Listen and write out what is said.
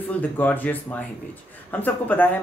The gorgeous Mahhi Vij. हम सबको पता है।